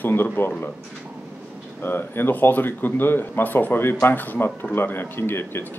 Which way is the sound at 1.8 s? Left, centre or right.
Left.